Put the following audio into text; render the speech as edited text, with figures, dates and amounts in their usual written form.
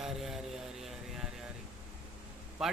अरे अरे अरे अरे अरे अरे.